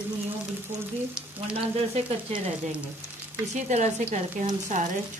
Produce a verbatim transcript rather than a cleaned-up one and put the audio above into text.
नहीं हो बिल्कुल भी, वरना अंदर से कच्चे रह जाएंगे। इसी तरह से करके हम सारे।